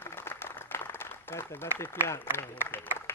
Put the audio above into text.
Aspetta, andate piano.